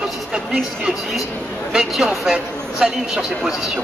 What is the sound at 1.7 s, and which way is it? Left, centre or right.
A man's voice, centre.